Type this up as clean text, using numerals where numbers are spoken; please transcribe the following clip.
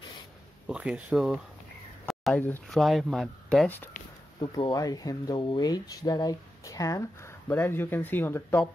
Okay, so I just try my best to provide him the wage that I can, but as you can see on the top